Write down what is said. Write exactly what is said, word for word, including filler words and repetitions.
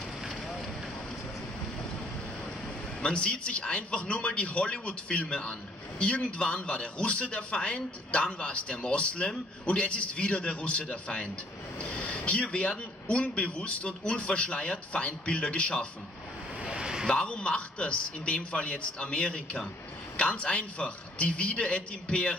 Man sieht sich einfach nur mal die Hollywood-Filme an. Irgendwann war der Russe der Feind, dann war es der Moslem und jetzt ist wieder der Russe der Feind. Hier werden unbewusst und unverschleiert Feindbilder geschaffen. Warum macht das in dem Fall jetzt Amerika? Ganz einfach, divide et impera.